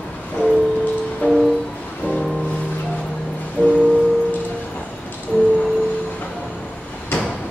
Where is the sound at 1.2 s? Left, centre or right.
Left.